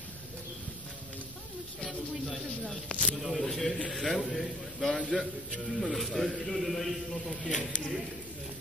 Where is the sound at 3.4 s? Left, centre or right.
Centre.